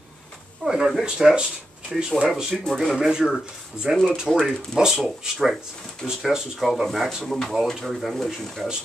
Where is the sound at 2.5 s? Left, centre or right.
Centre.